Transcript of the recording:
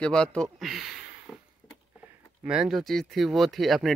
के बाद तो मेन जो चीज़ थी वो थी अपनी।